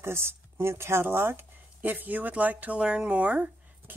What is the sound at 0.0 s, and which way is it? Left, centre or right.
A woman's voice, right.